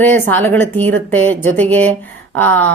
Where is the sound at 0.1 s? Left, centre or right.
Centre.